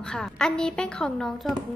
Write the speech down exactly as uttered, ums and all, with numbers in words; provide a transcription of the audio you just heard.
ค่ะ อันนี้เป็นของน้องจาก